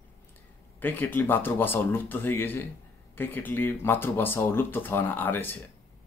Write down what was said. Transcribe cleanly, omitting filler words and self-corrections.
કઈ કેટલી માતૃભાષાઓ લુપ્ત થઈ ગઈ છે, કઈ કેટલી માતૃભાષાઓ લુપ્ત થવાના આરે છે.